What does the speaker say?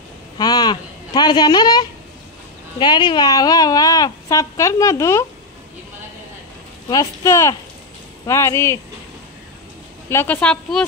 हा ठार जाणार आहे गाडी. वा वा वा, साफ कर मधू, मस्त भारी. लवकर साफ.